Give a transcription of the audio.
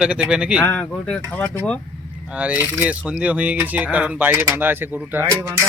দেবে নাকি? হ্যাঁ, গরুটাকে খাবার দেবো। আর এইদিকে সন্ধে হয়ে গেছে, কারণ বাইরে বাঁধা আছে গরুটা। বাইরে বাঁধা।